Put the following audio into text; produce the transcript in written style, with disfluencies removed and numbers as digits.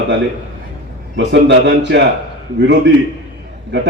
आले. वसंतदादांच्या विरोधी गटा.